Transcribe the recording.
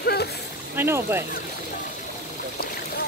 I know, but.